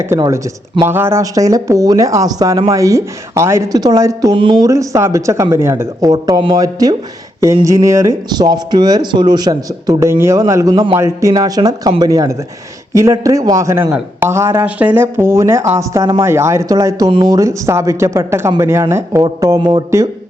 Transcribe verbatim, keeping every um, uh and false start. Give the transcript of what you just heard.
Technologies. മഹാരാഷ്ട്രയിലെ പൂനെ ആസ്ഥാനമായി ആയിരത്തി തൊള്ളായിരത്തി തൊണ്ണൂറിൽ സ്ഥാപിച്ച കമ്പനിയാണിത്. Automotive engineering software solutions തുടങ്ങിയവ നൽകുന്ന മൾട്ടിനാഷണൽ കമ്പനിയാണിത്. ഇലക്ട്രിക് വാഹനങ്ങൾ. മഹാരാഷ്ട്രയിലെ പൂനെ ആസ്ഥാനമായി ആയിരത്തി തൊള്ളായിരത്തി തൊണ്ണൂറിൽ സ്ഥാപിക്കപ്പെട്ട കമ്പനിയാണ് ഓട്ടോമോട്ടീവ്.